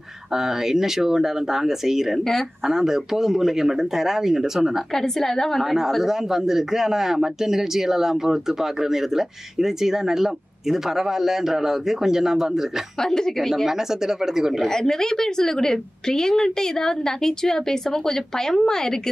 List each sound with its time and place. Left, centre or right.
0.3 s a man's voice: centre
4.9 s a woman's voice: centre
5.6 s a man's voice: centre
13.0 s a woman's voice: centre
13.7 s a man's voice: centre
14.7 s a woman's voice: centre